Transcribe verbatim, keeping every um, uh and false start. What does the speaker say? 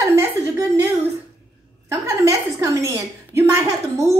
Kind of message of good news. Some kind of message coming in. You might have to move.